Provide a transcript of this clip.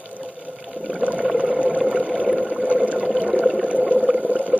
(no speech)